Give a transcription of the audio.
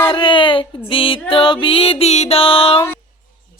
রে দিত বিদিদম।